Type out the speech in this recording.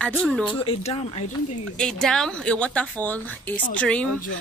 I don't know. To a dam, I don't think it's a dam, a waterfall, a stream.